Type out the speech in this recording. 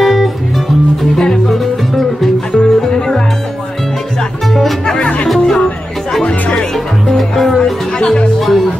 You got a both. And a glass of wine. Exactly. Or a gin and tonic. Exactly.